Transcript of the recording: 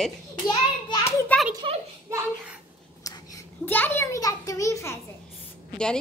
Yeah, Daddy got a kid. Then Daddy only got 3 presents. Daddy.